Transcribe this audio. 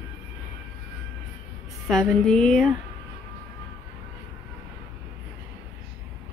70.